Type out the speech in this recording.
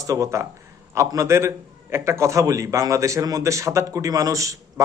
বাস্তবতা। আপনাদের একটা কথা বলি, বাংলাদেশের মধ্যে 7-8 কোটি মানুষ।